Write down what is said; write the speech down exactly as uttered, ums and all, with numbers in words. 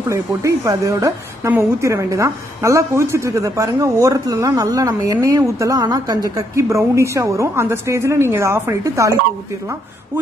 போட்டு இப்போ அதோட நம்ம ஊற்றிட வேண்டியதான். நல்லா கொதிச்சுட்டு இருக்கிறத பாருங்க. ஓரத்துலலாம் நல்லா நம்ம எண்ணெயே ஊற்றலாம், ஆனால் கொஞ்சம் கக்கி ப்ரௌனிஷாக வரும். அந்த ஸ்டேஜில் நீங்கள் இதை ஆஃப் பண்ணிட்டு தாளிப்பை ஊற்றிடலாம்.